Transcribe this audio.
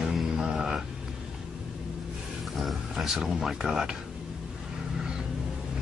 And I said, "Oh my God."